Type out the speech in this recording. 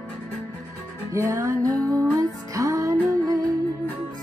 Yeah, I know it's kinda late.